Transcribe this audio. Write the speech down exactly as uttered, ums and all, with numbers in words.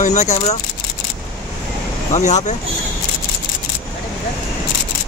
In my camera ma'am यहाँ पे।